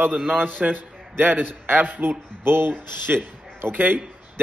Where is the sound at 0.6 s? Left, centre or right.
Right.